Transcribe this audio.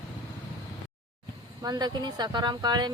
Mandakini Sakharam Kale.